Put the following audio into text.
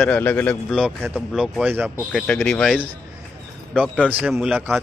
अलग अलग ब्लॉक है तो ब्लॉक वाइज आपको category wise doctor से मुलाकात।